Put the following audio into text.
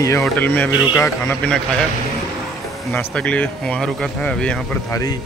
ये होटल में अभी रुका, खाना पीना खाया, नाश्ता के लिए वहाँ रुका था। अभी यहाँ पर धारी।